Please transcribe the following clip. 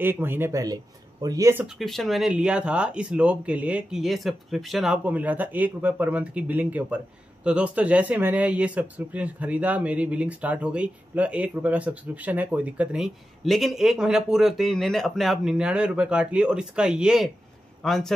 एक महीने पहले। और ये सब्सक्रिप्शन मैंने लिया था इस लोभ के लिए कि ये सब्सक्रिप्शन आपको मिल रहा था 1 रुपये पर मंथ की बिलिंग के ऊपर। तो दोस्तों जैसे मैंने ये सब्सक्रिप्शन खरीदा, मेरी बिलिंग स्टार्ट हो गई, मतलब 1 रुपये का सब्सक्रिप्शन है, कोई दिक्कत नहीं। लेकिन एक महीना पूरे होते ही इन्होंने अपने आप 99 रुपये काट लिए। और इसका ये आंसर।